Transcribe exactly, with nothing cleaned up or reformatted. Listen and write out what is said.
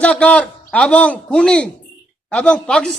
রাজাকার এবং খুনি এবং পাকিস্তান।